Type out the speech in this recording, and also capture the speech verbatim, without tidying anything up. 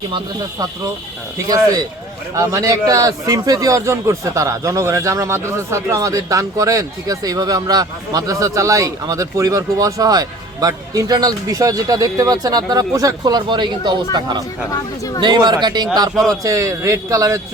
কি মাদ্রাসার ছাত্র, ঠিক আছে, আহ, মানে একটা সিম্পেথি অর্জন করছে তারা জনগণের, যে আমরা মাদ্রাসার ছাত্র, আমাদের দান করেন, ঠিক আছে, এইভাবে আমরা মাদ্রাসা চালাই, আমাদের পরিবার খুব অসহায়। বাট ইন্টারনাল বিষয় যেটা দেখতে পাচ্ছেন আপনারা, পোশাক খোলার পরেই কিন্তু অবস্থা খারাপ। নেইমার কাটিং, তারপর হচ্ছে রেড কালারের।